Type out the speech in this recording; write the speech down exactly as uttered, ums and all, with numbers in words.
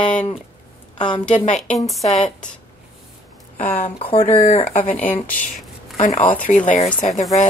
And um, did my inset um, quarter of an inch on all three layers. So I have the red,